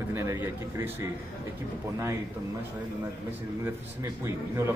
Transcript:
Την ενεργειακή κρίση, εκεί που πονάει τον μέσο Έλληνα, τη μέση Ελληνίδα αυτή τη στιγμή, που είναι. Είναι ο